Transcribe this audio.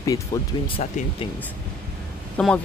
Paid for doing certain things. Some of